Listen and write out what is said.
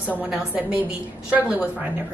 Someone else that may be struggling with finding their